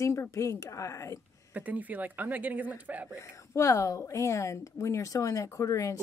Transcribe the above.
Semperpink, But then you feel like, I'm not getting as much fabric. Well, and when you're sewing that 1/4 inch